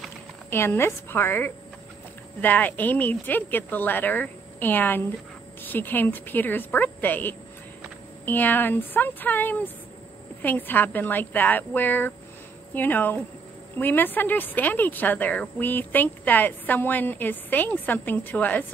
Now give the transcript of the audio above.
And this part, that Amy did get the letter and she came to Peter's birthday. And sometimes things happen like that where, you know, we misunderstand each other. We think that someone is saying something to us.